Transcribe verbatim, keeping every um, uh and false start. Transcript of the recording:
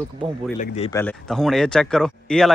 बहुत बुरी लगदी है पहले। तो हुण ये चेक करो, ये वाला।